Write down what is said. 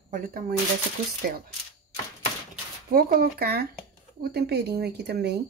Olha o tamanho dessa costela. Vou colocar o temperinho aqui também.